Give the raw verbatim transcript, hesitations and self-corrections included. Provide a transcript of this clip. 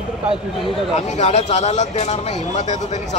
काय तुमची भूमिका काय? आम्ही गाड्या चालायलाच देणार नाही. हिंमत आहे तर त्यांनी.